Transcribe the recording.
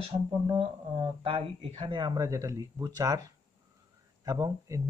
সম্পন্ন, তাই এখানে আমরা যেটা লিখব 4 এবং।